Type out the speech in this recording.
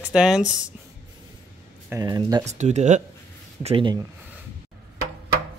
Extends, and let's do the draining.